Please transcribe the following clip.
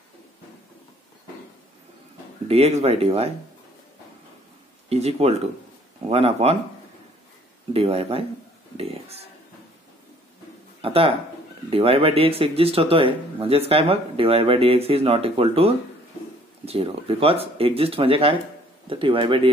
Dx by dy is equal to 1 upon dy by dx. आता dy by dx exist होतोय म्हणजेच काय मग? Dy by dx is not equal to 0, because exist म्हणजे काय? तर dy by dx.